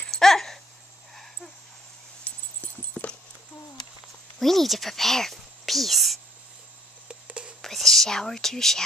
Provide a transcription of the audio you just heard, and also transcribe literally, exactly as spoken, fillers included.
We need to prepare peace with shower to shower.